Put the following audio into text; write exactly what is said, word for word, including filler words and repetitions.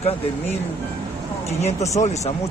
De mil quinientos soles a muchos.